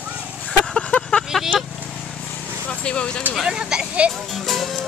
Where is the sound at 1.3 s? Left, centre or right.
Centre.